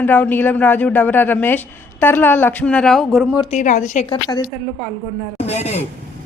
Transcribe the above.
రావు, నీలం రాజు, డవరా రమేష్, తర్ల లక్ష్మణరావు, గురుమూర్తి, రాజశేఖర్ తదితరులు పాల్గొన్నారు. May Day.